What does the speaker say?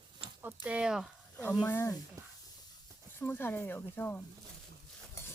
어때요? 엄마는 20살에 여기서.